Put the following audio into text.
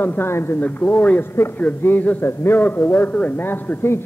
Sometimes in the glorious picture of Jesus as miracle worker and master teacher.